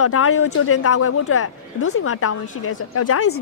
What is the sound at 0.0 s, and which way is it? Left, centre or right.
Speech, left.